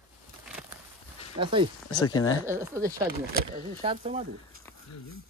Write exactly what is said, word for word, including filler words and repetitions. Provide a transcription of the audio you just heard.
Essa aí. Essa aqui, né? Essa deixadinha. As inchadas são maduras.